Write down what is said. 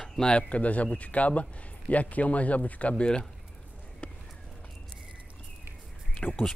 Na época da jabuticaba, e aqui é uma jabuticabeira. Eu cuspo.